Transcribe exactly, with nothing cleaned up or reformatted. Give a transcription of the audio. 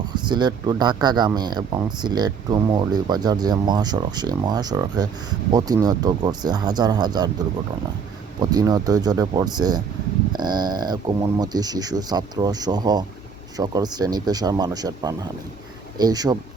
Sylhet two ঢাকাগামী এবং Sylhet two Moulvibazar যে মহাসড়ক, সেই মহাসড়কে প্রতিনিয়ত ঘটছে হাজার হাজার দুর্ঘটনা। প্রতিনিয়তই ঝরে পড়ছে কোমলমতি শিশু, ছাত্র সহ সকল শ্রেণী পেশার মানুষের প্রাণহানি। এইসব।